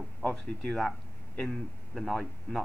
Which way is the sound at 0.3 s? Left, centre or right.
Left.